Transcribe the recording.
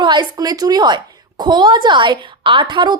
High স্কুলে চুরি হয়। খোয়া যায় 18।